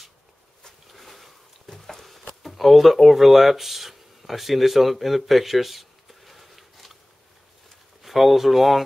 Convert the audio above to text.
All the overlaps, I've seen this in the pictures. Follows along.